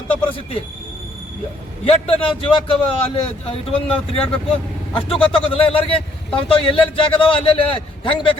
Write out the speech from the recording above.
ಅಂತ ಪರಿಸ್ಥಿತಿ. ಎಷ್ಟು ನಾವು ಜೀವಕ್ಕೆ ಅಲ್ಲಿ ಇಟ್ಕೊಂಡು ನಾವು ತಿರುಗಾಡ್ಬೇಕು, ಅಷ್ಟು ಗೊತ್ತಾಗೋದಿಲ್ಲ ಎಲ್ಲರಿಗೆ. ತಾವು ತಾವು ಎಲ್ಲೆಲ್ಲಿ ಜಾಗ ಅದಾವ, ಅಲ್ಲೆಲ್ಲಿ ಹೆಂಗ್ ಬೇಕು.